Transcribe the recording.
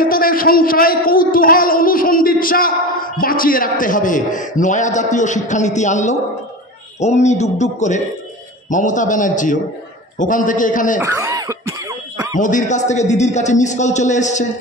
ভেতরে সংশয়, কৌতূহল, অনুসন্ধিৎসা বাঁচিয়ে রাখতে হবে। নয়া জাতীয় শিক্ষানীতি আনলো, অমনি ডুকডুক করে মমতা ব্যানার্জিও ওখান থেকে এখানে মোদির কাছ থেকে দিদির কাছে মিস কল চলে এসছে।